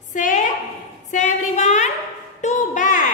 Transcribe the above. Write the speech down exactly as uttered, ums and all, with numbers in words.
Say, say everyone, too bad.